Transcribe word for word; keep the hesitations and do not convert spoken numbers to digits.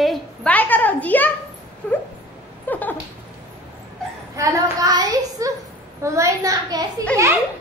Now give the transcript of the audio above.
Bye करो जिया। Hello guys, हमारी ना कैसी है?